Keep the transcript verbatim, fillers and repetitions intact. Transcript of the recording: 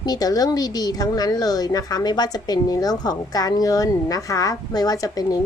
มีแต่เรื่องดีๆ ทั้งนั้นเลยนะคะ ไม่ว่าจะเป็นในเรื่องของการเงินนะคะ ไม่ว่าจะเป็นใน